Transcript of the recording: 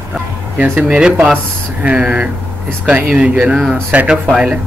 जैसे मेरे पास इसका जो है ना सेटअप फाइल है।